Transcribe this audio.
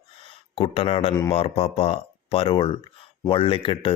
കുട്ടനാടൻ മാർപ്പാപ്പ, പരോൾ, വള്ളിക്കെട്ട്.